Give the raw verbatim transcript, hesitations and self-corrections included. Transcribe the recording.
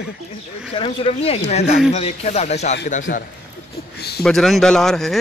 शर्म शुरम नहीं है कि मैं ਤੁਹਾਨੂੰ मैं वेख्या ਤੁਹਾਡਾ हिसाब किताब सारा। बजरंग दल आ रहे।